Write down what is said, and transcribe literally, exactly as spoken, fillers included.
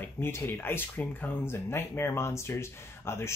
Like mutated ice cream cones and nightmare monsters. Uh, there's